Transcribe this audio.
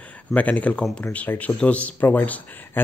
mechanical components, right? So those provides